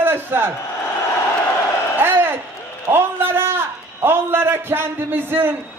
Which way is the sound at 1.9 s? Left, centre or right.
Right.